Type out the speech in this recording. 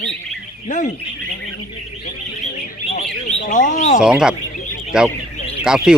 หนึ่ง สอง สองครับ เจ้ากาฟิล